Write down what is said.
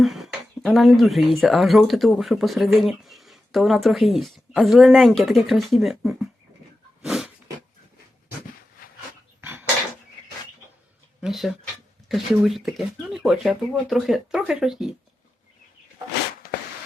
Вона не дуже їсть, а жовте то, що посередині, то вона трохи їсть. А зелененьке, таке красиве. Ну все, красивуче таке. Ну не хоче, а того трохи, трохи щось їсть.